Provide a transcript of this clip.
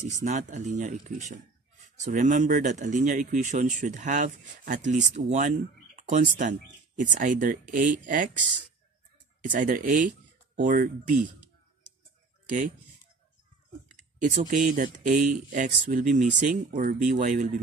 Is not a linear equation. So remember that a linear equation should have at least one constant. It's either AX, it's either A or B. Okay? It's okay that AX will be missing or BY will be